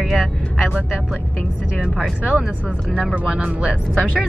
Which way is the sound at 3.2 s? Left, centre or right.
Centre.